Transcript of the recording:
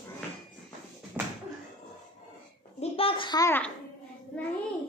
दीपक हारा। नहीं।